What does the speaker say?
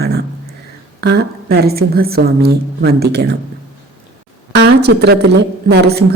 കാണാം. ആ നരസിംഹസ്വാമിയെ വന്ദിക്കണം. ആ ചിത്രത്തിലെ നരസിംഹ.